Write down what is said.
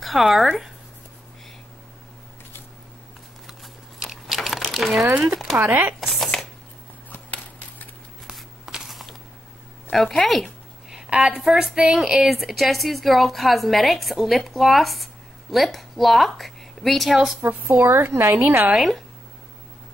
Card and the products. Okay. The first thing is Jessie's Girl Cosmetics Lip Gloss Lip Lock. Retails for $4.99.